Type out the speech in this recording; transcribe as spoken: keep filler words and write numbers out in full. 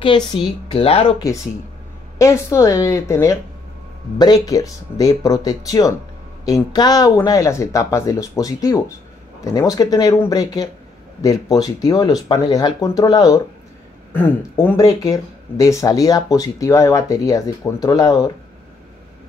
Que sí, claro que sí. Esto debe de tener breakers de protección en cada una de las etapas de los positivos. Tenemos que tener un breaker del positivo de los paneles al controlador, un breaker de salida positiva de baterías del controlador.